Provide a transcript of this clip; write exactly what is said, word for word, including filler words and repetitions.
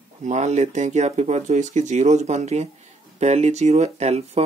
मान लेते हैं कि आपके पास जो इसकी जीरोज बन रही है, पहली जीरो है अल्फा।